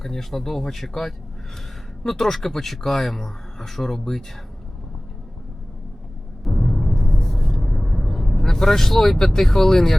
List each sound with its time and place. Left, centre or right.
0.0 s speech: centre
6.4 s timpani: centre
6.9 s vehicle: centre
8.4 s speech: centre